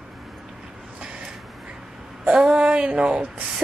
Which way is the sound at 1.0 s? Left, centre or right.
Centre.